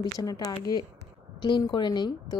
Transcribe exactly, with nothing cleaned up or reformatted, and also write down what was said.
বিছানাটা আগে ক্লিন করে নেই। তো।